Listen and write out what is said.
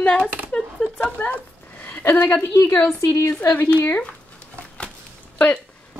Mess. It's a mess. And then I got the E-Girls CDs over here. But